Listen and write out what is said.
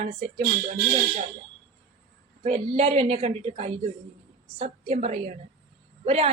Set മുണ്ടുമാണ്, എനിക്ക് വേഷമല്ല. അപ്പോൾ എല്ലാവരും എന്നെ കണ്ടിട്ട് കൈ തൊഴുന്നു. സത്യം പറയുകയാണ്. ഒരു